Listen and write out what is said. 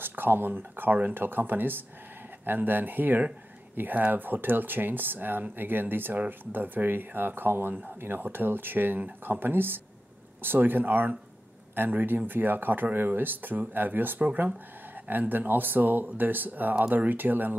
Common car rental companies. And then here you have hotel chains, and again these are the very common hotel chain companies. So you can earn and redeem via Qatar Airways through Avios program. And then also there's other retail and